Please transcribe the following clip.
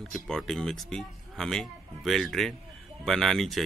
की potting mix भी हमें वेल ड्रेन बनानी चाहिए।